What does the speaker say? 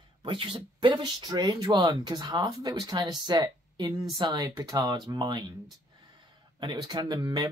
Which was a bit of a strange one, because half of it was kind of set inside Picard's mind. And it was kind of the